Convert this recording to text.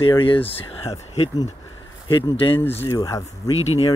Areas, you have hidden dens, you have reading areas.